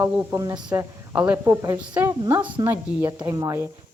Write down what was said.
Галопом несе, але попри все нас надія тримає.